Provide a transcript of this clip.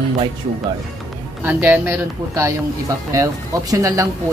White sugar. And then, meron po tayong iba po. Optional lang po.